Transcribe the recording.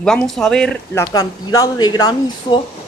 Vamos a ver la cantidad de granizo.